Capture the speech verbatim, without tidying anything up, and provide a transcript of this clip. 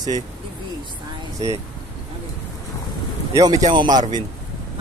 Sì. Di vista, eh. Sì. Io mi chiamo Marvin.